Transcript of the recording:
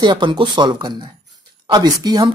अपन को सॉल्व करना है। अब इसकी हम